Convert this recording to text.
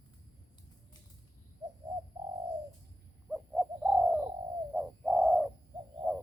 (no speech)